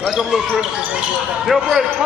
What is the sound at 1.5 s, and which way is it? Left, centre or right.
Speech, centre.